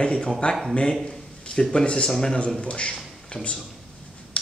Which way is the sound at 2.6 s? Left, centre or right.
Left.